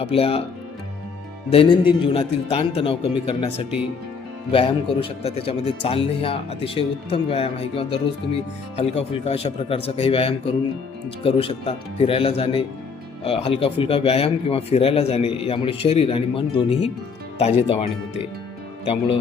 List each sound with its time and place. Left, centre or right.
0.0 s speech: centre
1.5 s speech: centre
18.9 s speech: centre